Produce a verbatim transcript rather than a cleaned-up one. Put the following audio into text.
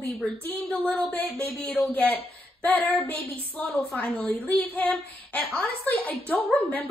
Be redeemed a little bit. Maybe it'll get better. Maybe Sloane will finally leave him. And honestly, I don't remember.